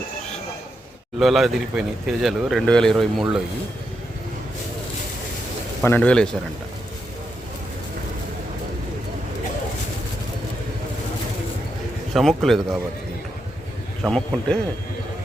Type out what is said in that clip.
లోలా తిరిగిపోయినాయి తేజాలు 2023లో ఇవి 12,000 వేశారంట. చమక్కు లేదు కాబట్టి దీంట్లో చమక్కుంటే.